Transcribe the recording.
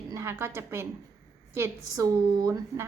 นะคะก็จะเป็น 70นะ